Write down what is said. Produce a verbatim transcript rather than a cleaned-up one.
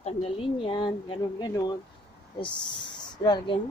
Tanggalin yan, ganun, ganun. Tapos, lalagyan.